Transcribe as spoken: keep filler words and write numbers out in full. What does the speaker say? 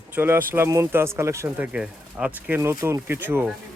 চলে আসলাম মুমতাজ কালেকশন থেকে। আজকে নতুন কিছু।